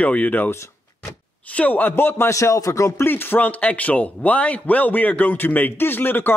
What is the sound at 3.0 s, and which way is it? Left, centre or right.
Speech, left.